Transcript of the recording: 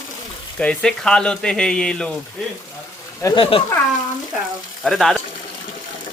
कैसे खा लेते हैं ये लोग. आम्ही खाऊ. अरे दादा.